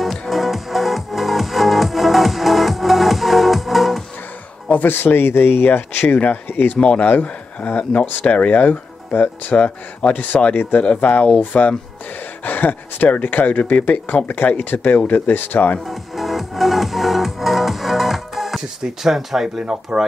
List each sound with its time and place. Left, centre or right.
0.0 s music: centre
4.6 s a man's voice: left
5.7 s speech: left
6.8 s speech: centre
7.1 s speech: left
12.4 s speech: left
15.9 s music: centre
19.0 s speech: centre